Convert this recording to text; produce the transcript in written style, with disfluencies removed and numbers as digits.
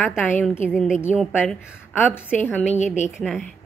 आए उनकी ज़िंदगियों पर, अब से हमें ये देखना है।